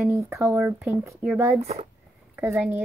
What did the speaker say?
Many colored pink earbuds because I need.